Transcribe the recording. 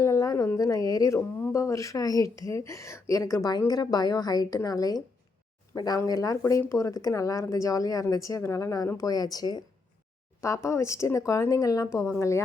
எல்லாம் வந்து நான் ஏறி ரொம்ப வருஷம் ஆகிட்டு. எனக்கு பயங்கர பயம் ஹைட்டுனாலே. பட் அவங்க எல்லார் கூடயும் போகிறதுக்கு நல்லா இருந்து ஜாலியாக இருந்துச்சு. அதனால் நானும் போயாச்சு. பாப்பா வச்சுட்டு இந்த குழந்தைங்கள்லாம் போவாங்க இல்லையா?